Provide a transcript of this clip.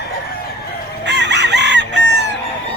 I-ano nyo lang ang ating.